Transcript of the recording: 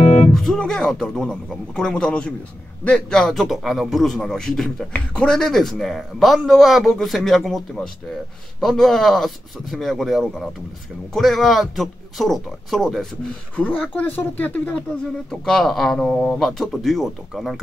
普通の弦あったらどうなるのか、これも楽しみですね。で、じゃあちょっとブルースなんかを弾いてみたい。これでですね、バンドは僕セミアコ持ってまして、バンドはセミアコでやろうかなと思うんですけども、これはちょっとソロです。フルアコでソロってやってみたかったんですよねとか、まあちょっとデュオとかなんか。